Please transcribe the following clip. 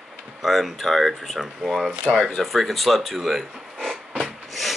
I'm tired for some. Well, I'm tired because I freaking slept too late.